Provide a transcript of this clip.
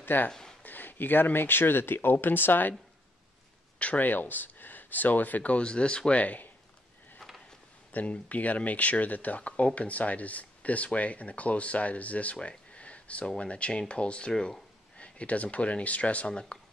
That. You got to make sure that the open side trails. So if it goes this way, then you got to make sure that the open side is this way and the closed side is this way. So when the chain pulls through, it doesn't put any stress on the